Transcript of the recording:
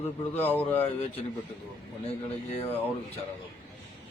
ಬಿಡೋದು ಅವರ ವಿವೇಚನೆ ಬಿಟ್ಟಿದ್ದು, ಕೊನೆಗಳಿಗೆ ಅವ್ರ ವಿಚಾರ ಅದು.